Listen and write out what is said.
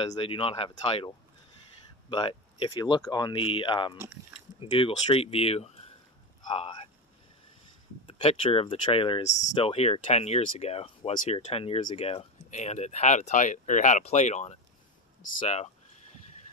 They do not have a title. But if you look on the Google Street View, the picture of the trailer is still here 10 years ago, was here 10 years ago, and it had a title, or it had a plate on it. So